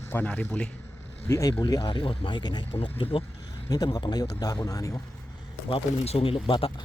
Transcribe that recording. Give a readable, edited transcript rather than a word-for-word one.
Kuan ari buli. Di ay buli ari oh, may kay nay tunok jud oh. Minta makapangayo tag dahon ani oh. Gwapo man isungil og bata.